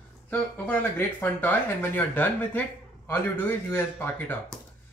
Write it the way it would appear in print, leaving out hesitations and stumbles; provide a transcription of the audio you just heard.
So overall a great fun toy, and when you are done with it, all you do is you just park it up.